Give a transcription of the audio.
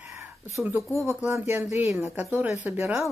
Сундукова Клавдия Андреевна, которая собирала.